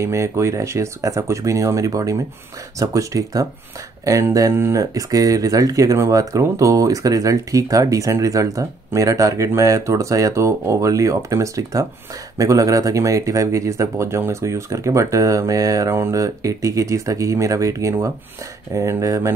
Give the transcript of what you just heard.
में कोई रैशेस ऐसा कुछ भी नहीं हुआ मेरी बॉडी में, सब कुछ ठीक था। एंड then इसके रिजल्ट की अगर मैं बात करूं तो इसका रिजल्ट ठीक था, डिसेंट रिजल्ट था। मेरा टारगेट, मैं थोड़ा सा या तो ओवरली ऑप्टिमिस्टिक था, मेरे को लग रहा था कि मैं 85 kgs तक पहुंच जाऊंगा इसको यूज़ करके, बट मैं अराउंड 80 kgs तक ही मेरा वेट गेन हुआ। एंड मैंने